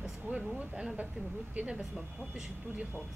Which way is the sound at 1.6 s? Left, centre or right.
Right.